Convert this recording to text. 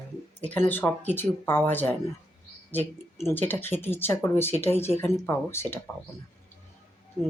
এখানে সব কিছু পাওয়া যায় না, যেটা খেতে ইচ্ছা করবে সেটাই যে এখানে পাবো সেটা পাবো না।